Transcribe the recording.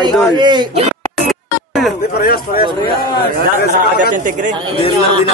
Idol. Parehas, parehas. Nakakagat yung tigre.